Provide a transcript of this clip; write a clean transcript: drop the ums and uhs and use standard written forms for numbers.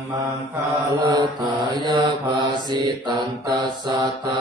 maṅgalatthāya bhāsitaṃ. Tassa